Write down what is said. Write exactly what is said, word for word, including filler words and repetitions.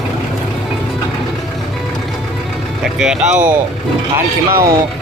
ถ้าเกิดเอาผานขี้เมา